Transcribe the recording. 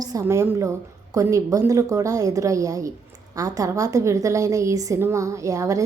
సమయంలో కొన్ని ఇబ్బందులు కూడా ఎదురయ్యాయి. ఆ తర్వాత విడుదలైన ఈ సినిమా యావరేజ్.